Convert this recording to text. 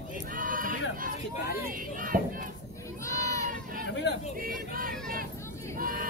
Camila. Kid Batty. Camila.